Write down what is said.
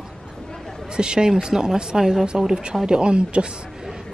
It's a shame it's not my size, else I would have tried it on just.